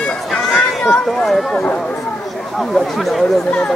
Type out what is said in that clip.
To a jako já začíná.